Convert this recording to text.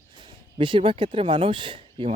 বেশিরভাগ ক্ষেত্রে মানুষ, প্রিয়।